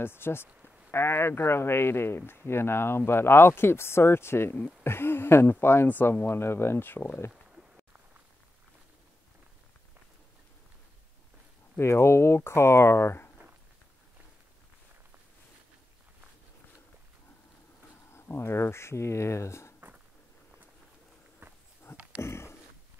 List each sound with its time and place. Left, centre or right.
0.0 s speech: left
11.8 s speech: left
18.1 s speech: left
21.9 s a sound: left